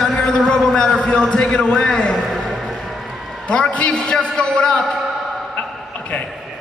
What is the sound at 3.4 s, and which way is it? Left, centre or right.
A man's voice, left.